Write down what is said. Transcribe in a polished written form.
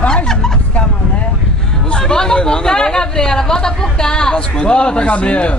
Vai buscar mané. Volta por cá, Gabriela, volta por cá. Volta, Gabriela.